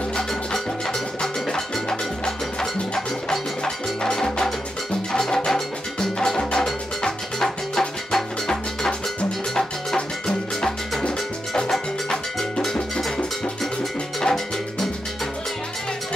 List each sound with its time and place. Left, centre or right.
0.3 s music: centre
8.1 s cowbell: centre
9.9 s music: centre